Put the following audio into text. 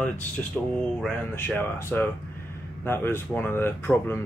It's just all round the shower. So that was one of the problems.